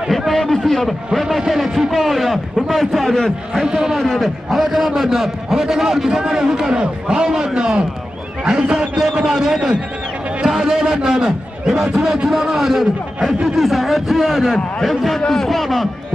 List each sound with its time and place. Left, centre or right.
0.3 s a man's voice: centre
3.6 s a man's voice: centre
4.0 s a man's voice: centre